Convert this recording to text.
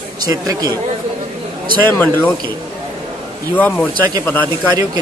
क्षेत्र के 6 मंडलों के युवा मोर्चा के पदाधिकारियों के।